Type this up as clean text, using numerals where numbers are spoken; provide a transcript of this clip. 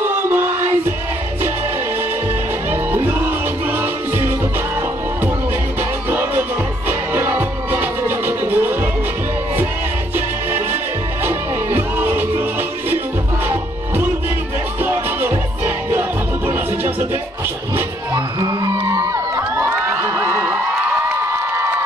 Mai 10 lucruri și nu unu te iubesc, unu te iubesc, de la 1 până la 10 toate bune. 10 lucruri și un unu te iubesc, unu te iubesc, de la 4 până la 10 am să te.